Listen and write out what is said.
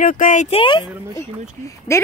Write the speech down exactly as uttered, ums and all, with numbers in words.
올 거야 이제? Little moochie moochie.